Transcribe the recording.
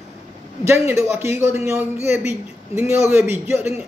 Jange duk wak kiro denge ore bijok,